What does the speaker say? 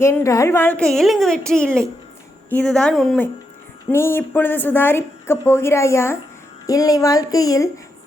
என்றால் வாழ்க்கையில் இங்கு வெற்றி இல்லை. இதுதான் உண்மை. நீ இப்பொழுது சுதாரிக்கப் போகிறாயா? இல்லை வாழ்க்கையில்.